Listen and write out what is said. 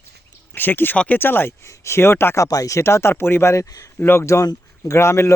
সে কি শখে চালায়? সেও টাকা পায়, সেটাও তার পরিবারের লোকজন, গ্রামের।